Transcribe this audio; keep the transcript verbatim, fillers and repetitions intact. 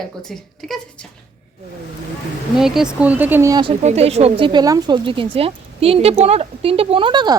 করছি, ঠিক আছে, চলো। মেয়েকে স্কুল থেকে নিয়ে আসার পথে এই সবজি পেলাম, সবজি কিনছে। তিনটে পনেরো, তিনটে পনেরো টাকা।